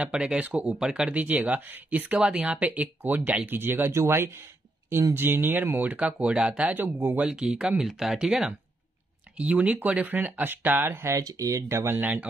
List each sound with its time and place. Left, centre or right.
0.0 s speech: centre
1.1 s speech: right
2.2 s speech: centre
2.6 s speech: right
3.4 s speech: right
3.9 s speech: right
5.1 s speech: right
6.2 s speech: centre
6.7 s speech: right
7.2 s speech: centre
7.8 s speech: centre
9.4 s speech: right
11.1 s speech: right
11.8 s speech: right